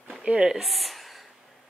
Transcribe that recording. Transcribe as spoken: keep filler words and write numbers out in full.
It is.